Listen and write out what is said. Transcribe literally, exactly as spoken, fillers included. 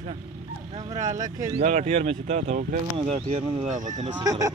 دا ټیر مې چې تا ته وکړې نو دا ټیر نه دا به ته نه.